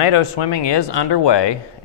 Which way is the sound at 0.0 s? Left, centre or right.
Left.